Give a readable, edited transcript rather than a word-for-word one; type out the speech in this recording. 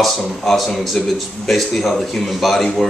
Awesome, awesome exhibits. Basically how the human body works.